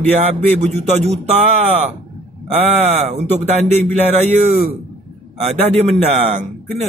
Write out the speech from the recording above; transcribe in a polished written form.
Dia habis berjuta-juta untuk bertanding pilihan raya. Dah dia menang, kena.